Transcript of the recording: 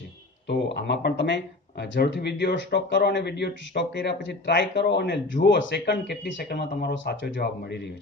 તો આમાં પણ તમે જરૂરથી વિડીયો સ્ટોપ કરો અને વિડીયો સ્ટોપ કર્યા પછી ટ્રાય કરો અને જુઓ સેકન્ડ કેટલી સેકન્ડમાં તમારો સાચો જવાબ મળી રહ્યો છે.